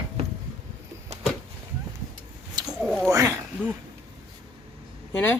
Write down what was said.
โอ้ย ดู เห็นไหม